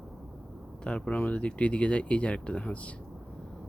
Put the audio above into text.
তারপর আমরা যদি একটু এদিকে যাই, এই যে আরেকটা জাহাজ।